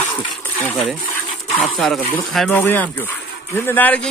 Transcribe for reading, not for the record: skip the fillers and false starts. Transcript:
Buni qarang. Sap-sariq. Buni qaymog'i ham ko'p. Endi narigi.